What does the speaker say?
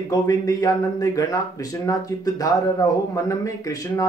गोविंद आनंद घना, कृष्णा चित धार रहो मन में, कृष्णा।